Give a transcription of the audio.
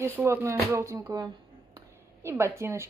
Кислотную желтенькую. И ботиночки.